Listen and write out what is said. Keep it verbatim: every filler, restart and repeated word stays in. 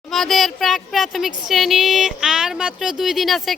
আমাদের প্রাক প্রাথমিক শ্রেণী আর মাত্র দুই দিন আছে।